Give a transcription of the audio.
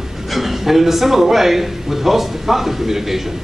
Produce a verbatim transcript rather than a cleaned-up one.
And in a similar way, with host to content communication.